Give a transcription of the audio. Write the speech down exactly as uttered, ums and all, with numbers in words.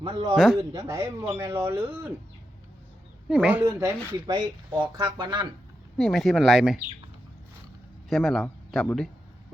มันรอลื่นจังไดมันบ่แม่นรอลื่น นี่ไหม รอลื่นไสมันสิไปออกคักปานนั้น นี่ไหมที่มันไหลไหม ใช่ไหมเหรอ จับดูดิ